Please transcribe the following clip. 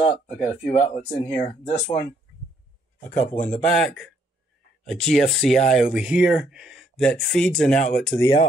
Up, I got a few outlets in here. This one, a couple in the back, a GFCI over here that feeds an outlet to the